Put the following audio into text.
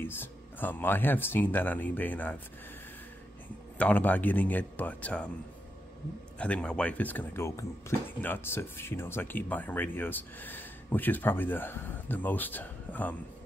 I have seen that on eBay and I've thought about getting it, but I think my wife is going to go completely nuts if she knows I keep buying radios, which is probably the most